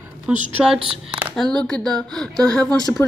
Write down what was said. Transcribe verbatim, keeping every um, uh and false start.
Subtract and look at the, the headphones to put.